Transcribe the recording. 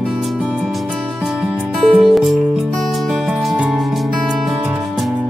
(no speech)